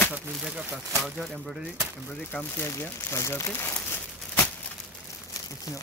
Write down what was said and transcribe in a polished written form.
साथ मिल जाएगा, plus trouser embroidery काम किया गया ट्राउजर पे। इसमें।